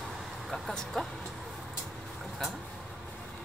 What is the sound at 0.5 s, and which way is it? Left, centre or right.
Speech, centre.